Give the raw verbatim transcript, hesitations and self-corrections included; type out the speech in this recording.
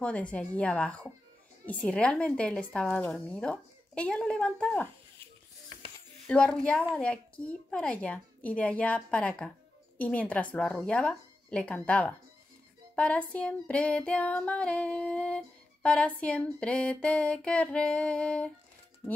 Desde allí abajo, y si realmente él estaba dormido, ella lo levantaba. Lo arrullaba de aquí para allá y de allá para acá, y mientras lo arrullaba, le cantaba: Para siempre te amaré, para siempre te querré.